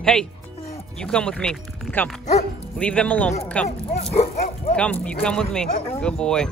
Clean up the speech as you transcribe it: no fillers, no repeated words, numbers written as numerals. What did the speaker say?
Hey, you come with me. Come. Leave them alone. Come. Come, you come with me. Good boy.